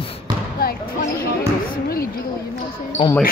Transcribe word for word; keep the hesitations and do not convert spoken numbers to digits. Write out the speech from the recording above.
Like twenty. It's really jiggly, you know what I'm saying? Oh my.